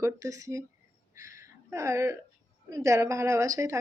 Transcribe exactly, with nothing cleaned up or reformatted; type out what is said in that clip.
করতেছি। আর যারা ভাড়া বাসায় থাকে।